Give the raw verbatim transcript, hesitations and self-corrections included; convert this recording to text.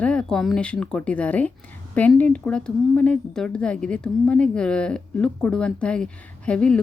Combination ಕೊಟ್ಟಿದ್ದಾರೆ. Pendant ಕೂಡ ತುಂಬಾ ದೊಡ್ಡದಾಗಿದೆ, ತುಂಬಾ ಲುಕ್ ಕೊಡುವಂತಹ ಹೆವಿ ಲುಕ್.